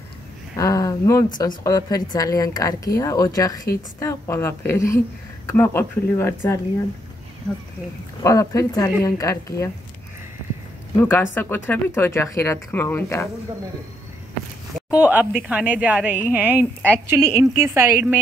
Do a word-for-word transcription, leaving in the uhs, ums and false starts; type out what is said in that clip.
აა მომწონს ყველაფერი ძალიან კარგია, ოჯახიც და ყველაფერი. კმაყოფილი ვარ ძალიან. ყველაფერი ძალიან კარგია. ნუ განსაკუთრებით ოჯახი, რა თქმა უნდა. को अब दिखाने जा रही हैं। एक्चुअली इनकी साइड में।